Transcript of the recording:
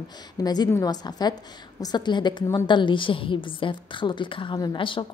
المزيد من الوصفات. وصلت لهذاك المنظر اللي يشهي بزاف، تخلط الكراميل مع الشوكولا.